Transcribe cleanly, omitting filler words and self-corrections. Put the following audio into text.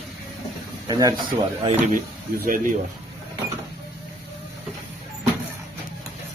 Enerjisi var, ayrı bir güzelliği var.